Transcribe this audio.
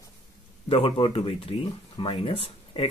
the whole power 2 by 3 minus x.